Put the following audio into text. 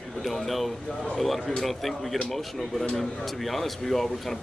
People don't know. A lot of people don't think we get emotional, but I mean, to be honest, we all were kind of